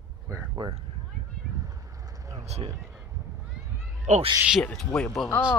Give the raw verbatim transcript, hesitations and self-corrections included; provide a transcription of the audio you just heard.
Where? Where? I don't see it. Oh shit, it's way above us. Oh.